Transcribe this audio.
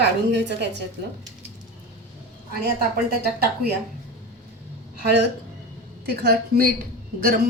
काढून घ्यायचं त्याच्यातलं. आणि आता आपण त्याच्यात टाकूया हळद, तिखट, मीठ, गरम.